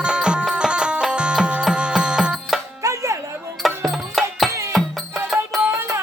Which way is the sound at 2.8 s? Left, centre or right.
Right.